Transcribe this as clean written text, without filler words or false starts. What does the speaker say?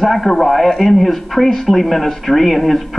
Zechariah, in his priestly ministry, in his